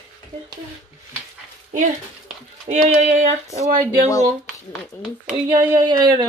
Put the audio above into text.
Yeah, ẹ wá jẹun o. Ó yá yá yá rẹ̀.